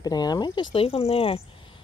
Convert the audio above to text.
I might just leave them there.